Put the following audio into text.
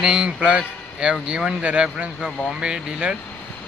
Plus, I have given the reference for Bombay dealer.